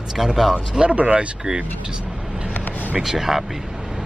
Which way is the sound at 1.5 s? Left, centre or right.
Right.